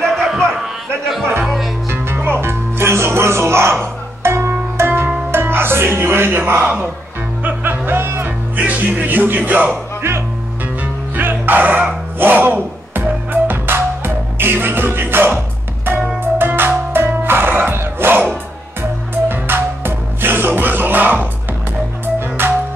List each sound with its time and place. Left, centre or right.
1.4 s music: centre
1.9 s music: right
6.6 s music: right
8.6 s music: right
10.8 s music: right
22.4 s music: right